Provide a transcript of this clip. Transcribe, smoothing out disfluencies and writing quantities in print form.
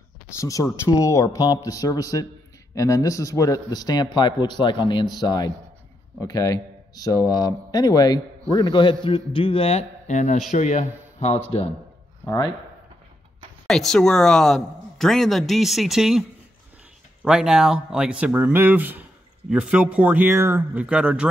Some sort of tool or pump to service it. And then this is what the standpipe looks like on the inside. Okay, so anyway, we're going to go ahead through do that and show you how it's done. All right. All right, so we're draining the DCT right now. Like I said, we removed your fill port here. We've got our